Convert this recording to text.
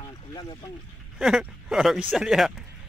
Orang bisa dia.